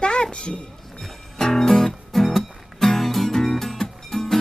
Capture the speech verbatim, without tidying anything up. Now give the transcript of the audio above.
Taci!